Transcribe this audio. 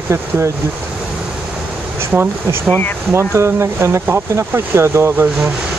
Kettő együtt. És mondtad ennek a hapinak, hogy kell dolgozni?